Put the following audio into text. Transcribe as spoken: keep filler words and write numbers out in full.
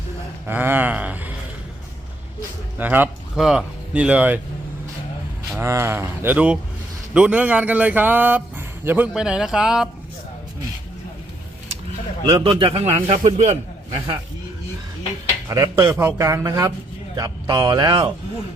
อ่า นะครับก็นี่เลย อ่า เดี๋ยวดู ดูเนื้องานกันเลยครับ อย่าเพิ่งไปไหนนะครับ เริ่มต้นจากข้างหลังครับเพื่อนๆนะฮะ อะแดปเตอร์เพลากลางนะครับ จับต่อแล้ว